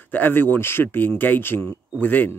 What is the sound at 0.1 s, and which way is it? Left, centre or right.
Speech, left.